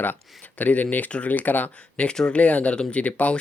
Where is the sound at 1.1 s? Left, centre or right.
Left.